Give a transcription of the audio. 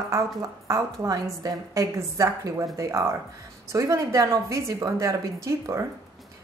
Outlines them exactly where they are. So even if they are not visible and they are a bit deeper,